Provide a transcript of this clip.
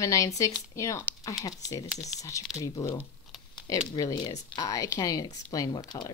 796. You know, I have to say this is such a pretty blue. It really is. I can't even explain what color.